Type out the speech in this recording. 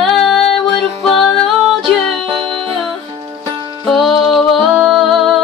I would have followed you. Oh, oh.